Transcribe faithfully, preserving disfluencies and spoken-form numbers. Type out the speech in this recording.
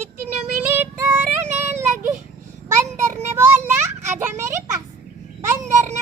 चींटी न मिली तो रोने लगी. बंदर ने बोला, आजा मेरे पास. बंदर ने.